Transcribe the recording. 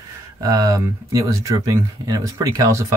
It was dripping, and it was pretty calcified.